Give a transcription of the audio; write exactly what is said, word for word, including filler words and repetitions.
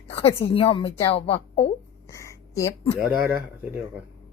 ข้อยสิยอมให้เจ้าบ่โอ้เจ็บ เดี๋ยวเดี๋ยวเดี๋ยวเอาเส้นเดียวก่อน